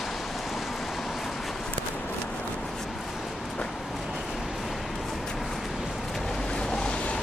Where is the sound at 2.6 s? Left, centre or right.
Centre.